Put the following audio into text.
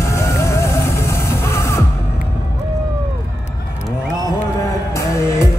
Valahol benne.